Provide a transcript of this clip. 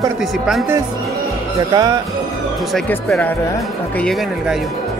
Participantes de acá, pues hay que esperar, ¿verdad? A que lleguen el gallo.